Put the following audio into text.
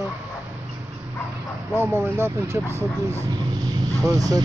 La un moment dat încep să se